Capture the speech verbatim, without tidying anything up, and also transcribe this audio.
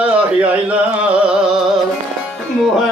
Yayla.